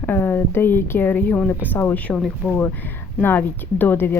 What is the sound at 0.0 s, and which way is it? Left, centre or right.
Speech, left.